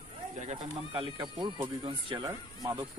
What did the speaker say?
জায়গাটার নাম কালিকাপুর, হবিগঞ্জ জেলার মাধবপুর।